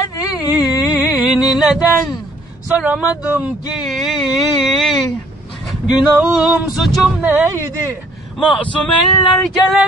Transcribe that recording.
Neden soramadım ki? Günahım suçum neydi? Masum eller.